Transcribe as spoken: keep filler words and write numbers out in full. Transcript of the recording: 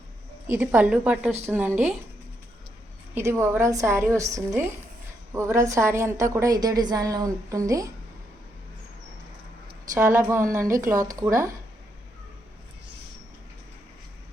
ఇది పళ్ళు పట్టు వస్తుందండి. ఇది ఓవరాల్ శారీ వస్తుంది. ఓవరాల్ శారీ అంతా కూడా ఇదే డిజైన్లో ఉంటుంది. చాలా బాగుందండి క్లాత్ కూడా.